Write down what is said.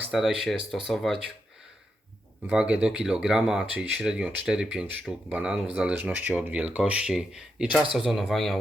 Staraj się stosować wagę do kilograma, czyli średnio 4-5 sztuk bananów w zależności od wielkości i czas ozonowania.